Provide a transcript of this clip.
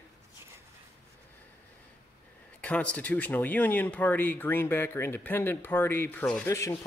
Constitutional Union Party, Greenbacker Independent Party, Prohibition